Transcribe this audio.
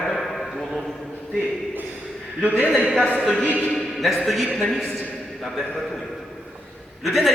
Було йти. Людина, яка стоїть, не стоїть на місці, вона деградує. Людина,